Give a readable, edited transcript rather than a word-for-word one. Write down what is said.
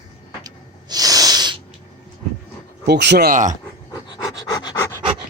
복순아.